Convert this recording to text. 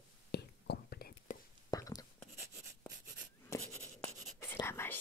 est complète partout. C'est la magie.